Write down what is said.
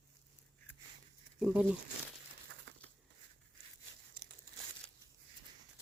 เห็นบ่นี่